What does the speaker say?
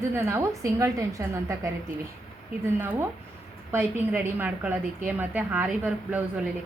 ಇದನ್ನು ನಾವು single tension ಅಂತ ಕರಿತೀವಿ. ಇದನ್ನು ನಾವು ಪೈಪಿಂಗ್ ರೆಡಿ ಮಾಡ್ಕೊಳ್ಳೋದಕ್ಕೆ ಮತ್ತು ಆರಿ ವರ್ಕ್ ಬ್ಲೌಸ್ ಹೊಲಿಲಿಕ್ಕೆ.